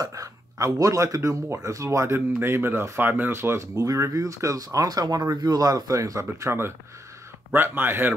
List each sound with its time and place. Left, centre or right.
0.0 s speech: right
2.1 s speech: right
3.7 s speech: right
7.5 s speech: right